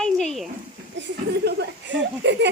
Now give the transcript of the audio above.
લઈને જઈએ.